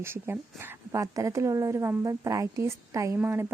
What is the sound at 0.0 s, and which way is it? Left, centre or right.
A woman's voice, right.